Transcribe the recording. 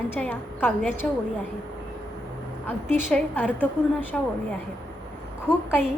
या काव्याच्या ओळी आहेत. अतिशय अर्थपूर्ण अशा ओळी आहेत. खूप काही.